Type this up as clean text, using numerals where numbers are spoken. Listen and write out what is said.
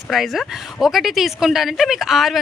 Price. ఒకటి తీసుకుంటానంటే మీకు 6.